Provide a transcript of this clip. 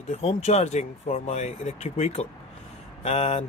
The home charging for my electric vehicle, and